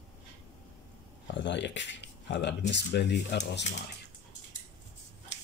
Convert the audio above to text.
هذا يكفي. هذا بالنسبة للروزماري.